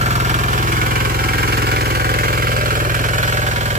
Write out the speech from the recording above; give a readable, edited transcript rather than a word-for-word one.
(no speech)